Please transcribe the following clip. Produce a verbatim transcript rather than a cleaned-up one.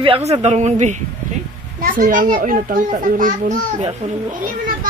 Bi ako sa tarungon bi. Sayang nga oy natangta ng ribbon. Bi ako rin.